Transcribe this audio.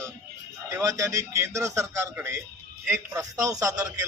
तेव्हा त्यांनी केंद्र सरकारकडे एक प्रस्ताव सादर केला.